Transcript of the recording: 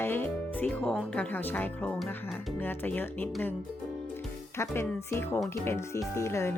ซี่โครงแถวๆชายโครงนะคะ เนื้อจะเยอะนิดนึง ถ้าเป็นซี่โครงที่เป็นซี่ๆเลย